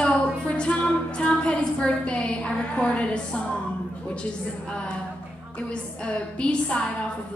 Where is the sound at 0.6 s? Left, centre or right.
Centre.